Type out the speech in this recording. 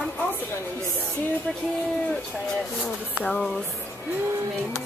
I'm also going to do that. Super cute. Try it. All the cells.